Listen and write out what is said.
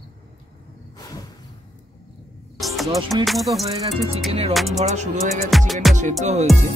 10 minute মতো হয়ে গেছে, চিকেনের রং ধরা শুরু হয়ে গেছে, চিকেনটা সেদ্ধ হয়েছে।